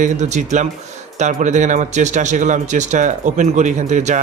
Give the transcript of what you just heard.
কিন্তু জিতলাম। তারপরে দেখেন আমার চেস্টটা আসে গেলো, আমি চেস্টটা ওপেন করি, এখান থেকে যা।